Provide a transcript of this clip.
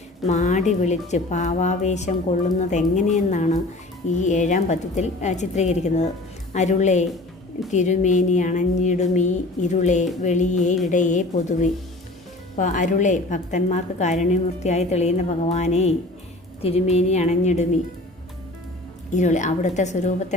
മാടി വിളിച്ച് ഭാവാവേശം കൊള്ളുന്നതെങ്ങനെയെന്നാണ് ഈ ഏഴാം പദ്യത്തിൽ ചിത്രീകരിക്കുന്നത്. അരുളേ തിരുമേനി അണഞ്ഞിടുമീ ഇരുളേ വെളിയേ ഇടയേ പൊതുവെ. അപ്പോൾ അരുളേ, ഭക്തന്മാർക്ക് കാരുണ്യമൂർത്തിയായി തെളിയുന്ന ഭഗവാനെ, തിരുമേനി അണഞ്ഞിടുമി ഇരുളെ, അവിടുത്തെ സ്വരൂപത്തെ.